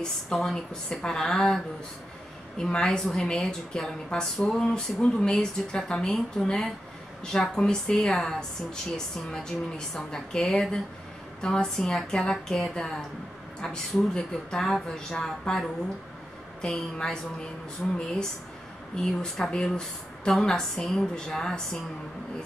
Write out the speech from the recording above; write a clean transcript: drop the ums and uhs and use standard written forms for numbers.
Tônicos separados e mais o remédio que ela me passou. No segundo mês de tratamento, né, já comecei a sentir assim uma diminuição da queda. Então, assim, aquela queda absurda que eu tava já parou, tem mais ou menos um mês, e os cabelos estão nascendo já, assim.